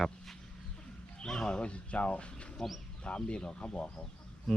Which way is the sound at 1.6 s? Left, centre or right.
Left.